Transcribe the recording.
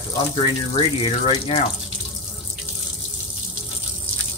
I'm draining the radiator right now.